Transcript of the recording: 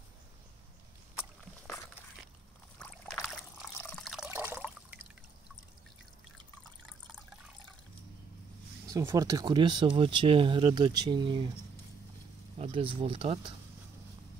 Sunt foarte curios să văd ce rădăcini a dezvoltat.